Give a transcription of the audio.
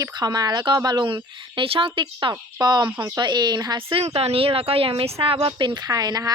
ลิปเขามาแล้วก็มาลงในช่อง TikTok ปลอมของตัวเองนะคะ ซึ่งตอนนี้เราก็ยังไม่ทราบว่าเป็นใครนะคะ